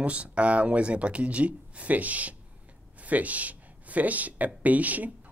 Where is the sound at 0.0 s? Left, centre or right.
Right.